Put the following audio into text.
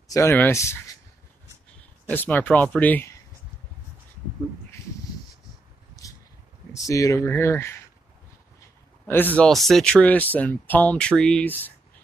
So anyways, that's my property. You can see it over here. This is all citrus and palm trees.